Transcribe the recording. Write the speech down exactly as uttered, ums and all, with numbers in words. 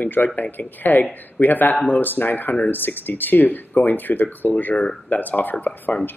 DrugBank and KEGG, we have at most nine hundred sixty-two going through the closure that's offered by PharmGKB.